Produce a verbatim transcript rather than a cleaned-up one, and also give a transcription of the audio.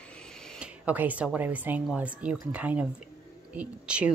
Okay, so what I was saying was you can kind of choose.